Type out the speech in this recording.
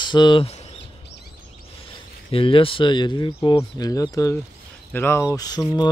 16, 17, 18, 19, 20.